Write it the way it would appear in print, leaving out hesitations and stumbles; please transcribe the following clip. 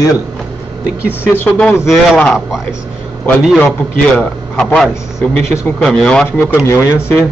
Tem que ser sua donzela, rapaz. Ali, ó, porque, rapaz, se eu mexesse com o caminhão, eu acho que meu caminhão ia ser.